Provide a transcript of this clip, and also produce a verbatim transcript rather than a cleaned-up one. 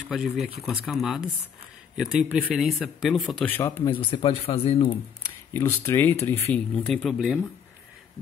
Pode ver aqui com as camadas. Eu tenho preferência pelo Photoshop, mas você pode fazer no Illustrator, enfim, não tem problema.